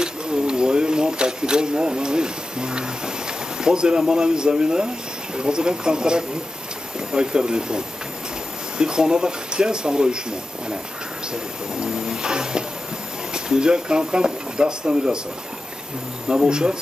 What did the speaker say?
Вои мо таъкидои мо ҳамин. Ҳозирам ман ҳамин замина ҳозирам камтарак вай кардетон. Ин хонада ки аст ҳамроҳи шумо? Инҷа кам-кам даст намерасад. Набошад.